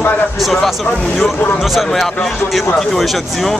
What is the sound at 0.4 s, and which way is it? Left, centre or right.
Speech, centre.